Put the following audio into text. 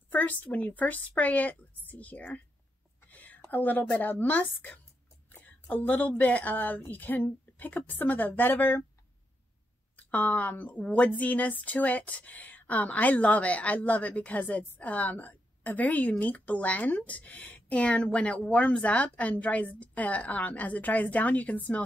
First, when you first spray it, let's see here, a little bit of musk, a little bit of, you can pick up some of the vetiver, woodsiness to it. I love it. I love it because it's a very unique blend. And when it warms up and dries, as it dries down, you can smell